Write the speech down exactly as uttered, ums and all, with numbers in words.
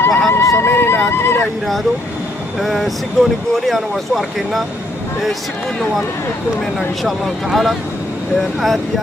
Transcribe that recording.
Waxaanu samaynaynaa, haddii Ilaah yidhaahdo, si gooni gooni ana waa isu arkaynaa, si guudna waan u kulmaynaa, insha Allahu tacaala. Aad iyo.